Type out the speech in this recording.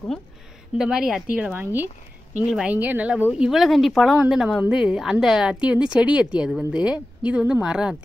இந்த மாதிரி அத்திகளை வாங்கி நீங்கள் வைங்க. நல்லா இவ்வளோ தண்டி பழம் வந்து நம்ம வந்து அந்த அத்தி வந்து செடி அத்தி, அது வந்து இது வந்து மரம் அத்தி.